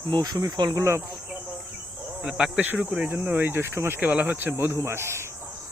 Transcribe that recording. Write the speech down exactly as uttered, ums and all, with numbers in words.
মৌসুমি ফলগুলো মানে পাকতে শুরু করে, এই জন্য এই জ্যৈষ্ঠ মাসকে বলা হচ্ছে মধু মাস।